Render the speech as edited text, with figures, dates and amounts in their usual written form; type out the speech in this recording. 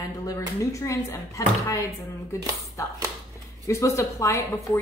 And delivers nutrients and peptides and good stuff. You're supposed to apply it before